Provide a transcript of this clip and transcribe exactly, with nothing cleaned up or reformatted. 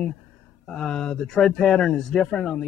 Uh, the tread pattern is different on the